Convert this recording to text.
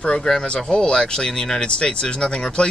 Program as a whole, actually, in the United States. There's nothing replacing.